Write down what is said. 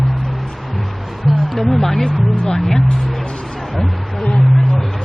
너무 많이 구운 거 아니야? 어?